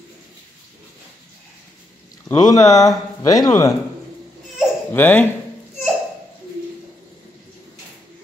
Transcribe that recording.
Luna, vem, Luna. Vem.